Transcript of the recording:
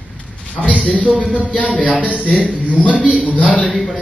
આપણી sense of humour ક્યાં ગઈ? આપણે સેન્સ હ્યુમર બી ઉધાર લેવી પડે.